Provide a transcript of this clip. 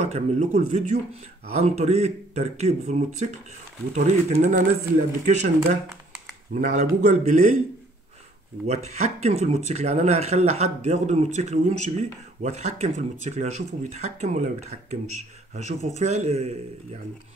هكمل لكم الفيديو عن طريقه تركيبه في الموتوسيكل وطريقه ان أنا انزل ال application ده من على Google Play واتحكم في الموتوسيكل. يعني أنا هخلي حد ياخد الموتوسيكل ويمشي بيه واتحكم في الموتوسيكل، هشوفه بيتحكم ولا ما بيتحكمش، هشوفه فعل يعني.